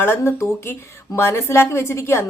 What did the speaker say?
അളന്ന് തൂക്കി മനസ്സിലാക്കി വെച്ചിരിക്കുക.